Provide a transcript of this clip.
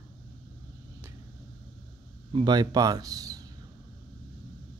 Bypass.